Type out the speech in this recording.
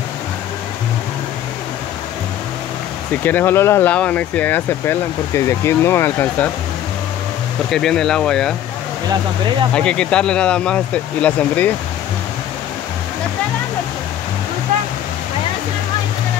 Si quieren solo las lavan, si allá se pelan, porque de aquí no van a alcanzar. Porque viene el agua allá. ¿Y la sombrilla? Hay que quitarle nada más y la sombrilla. ¿No está?